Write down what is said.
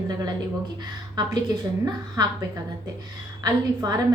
ಕೇಂದ್ರಗಳಲ್ಲಿ ಹೋಗಿ ಅಪ್ಲಿಕೇಶನ್ನ ಹಾಕಬೇಕಾಗತ್ತೆ. ಅಲ್ಲಿ ಫಾರಮ್.